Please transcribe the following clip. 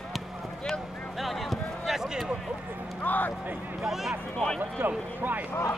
Yes, Gil. Hey, you gotta pass the ball. Let's go. Try it.